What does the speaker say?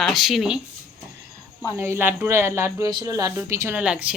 আসেনি, মানে ওই লাড্ডু এসেছিলো, লাড্ডুর পিছনে লাগছে।